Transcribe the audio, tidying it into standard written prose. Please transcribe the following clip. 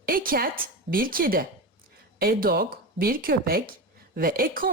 A cat, bir kedi. A dog, bir köpek ve a